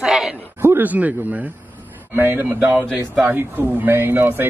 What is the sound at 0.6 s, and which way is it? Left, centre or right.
Speech, right.